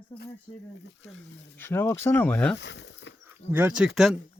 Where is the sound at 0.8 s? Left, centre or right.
Left.